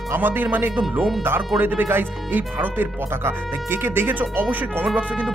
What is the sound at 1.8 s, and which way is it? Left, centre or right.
Speech, right.